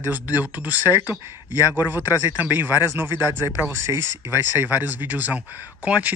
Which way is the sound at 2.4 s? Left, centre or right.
Right.